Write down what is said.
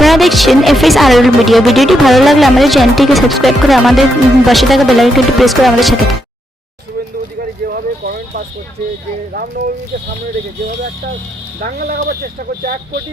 আপনারা দেখছেন FSRL media. ভিডিওটি ভালো লাগলে আমাদের চ্যানেলটিকে সাবস্ক্রাইব করে আমাদের পাশে থাকা বেল আইকনটি প্রেস করে আমাদের সাথে। শুভেন্দু অধিকারী যেভাবে কমেন্ট পাস করছে, যে রামনবমীকে সামনে রেখে যেভাবে একটা দাঙ্গা লাগাবার চেষ্টা করছে, 1 কোটি।